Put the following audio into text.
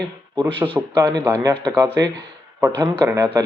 पुरुषसूक्त आणि धान्याष्टकाचे पठण करण्यात आले.